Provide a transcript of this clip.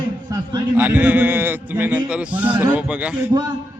आणि तुम्ही नंतर सर्व बघा.